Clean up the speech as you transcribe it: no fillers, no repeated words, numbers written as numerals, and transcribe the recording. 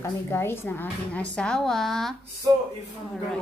Kami guys ng aking asawa. So if I'm gonna